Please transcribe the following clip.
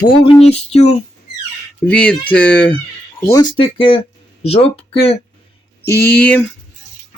Повністю від хвостики, жопки і.